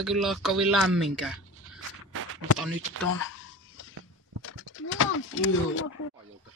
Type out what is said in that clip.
Kyllä ole kovin lämminkään. Mutta nyt on. Joo.